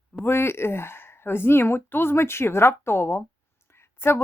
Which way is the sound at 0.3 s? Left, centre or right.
Left.